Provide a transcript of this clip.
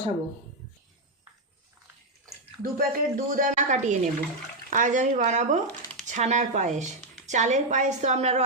বসাবো। 2 প্যাকেট দুধ আমি কাটিয়ে নেব। আজ আমি বানাবো ছানার পায়েস। চালের পায়েস তো আপনারা।